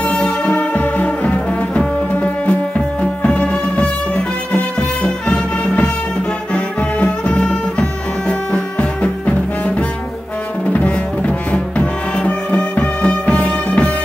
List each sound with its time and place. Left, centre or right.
0.1 s music: centre
3.0 s music: centre
10.7 s music: left